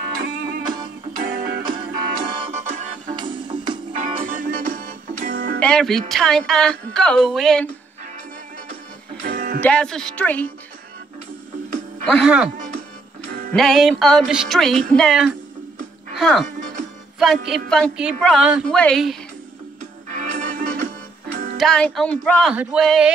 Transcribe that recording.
Every time I go in, there's a street. Uh-huh. Name of the street now. Huh. Funky, funky Broadway. Dine on Broadway.